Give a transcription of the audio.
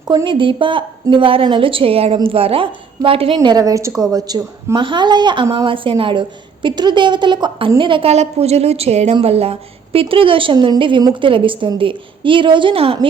కొన్ని దీప నివారణలు చేయడం ద్వారా వాటిని నెరవేర్చుకోవచ్చు. మహాలయ అమావాస్య నాడు పితృదేవతలకు అన్ని రకాల పూజలు చేయడం వల్ల పితృదోషం నుండి విముక్తి లభిస్తుంది. ఈ రోజున మీ